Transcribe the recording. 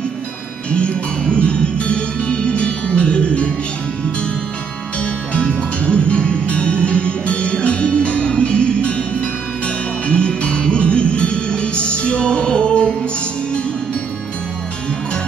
离开过去，离开，离开相思。